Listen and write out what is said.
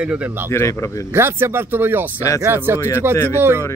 Meglio dell'altro. Direi proprio di sì. Grazie a Bartolo Iossa, grazie a tutti quanti voi.